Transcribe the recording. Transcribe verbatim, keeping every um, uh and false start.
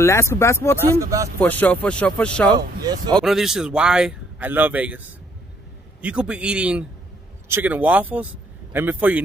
Alaska basketball team? Alaska basketball. For sure, for sure, for sure. Oh, yes, sir. One of these is why I love Vegas. You could be eating chicken and waffles, and before you